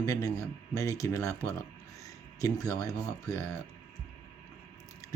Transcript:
เม็ดหนึ่งครับ ไม่ได้กินเวลาปวดหรอก กินเผื่อไว้เพราะว่าเผื่อ